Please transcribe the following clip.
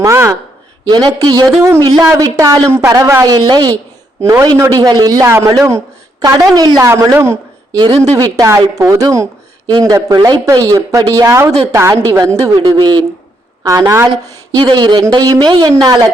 அம்மா, எனக்கு எதுவும் இல்லாவிட்டாலும் பரவாயில்லை, நோய் நொடிகள் இல்லாமலும் கடன் இல்லாமலும் இருந்துவிட்டால் போதும், இந்த பிழைப்பை எப்படியாவது தாண்டி வந்து விடுவேன். ஆனால் இதை ரெண்டையுமே என்னால